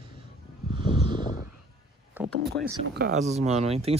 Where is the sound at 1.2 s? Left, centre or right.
Left.